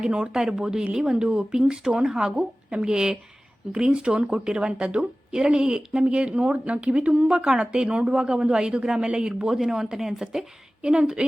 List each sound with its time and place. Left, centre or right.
0.1 s speech: centre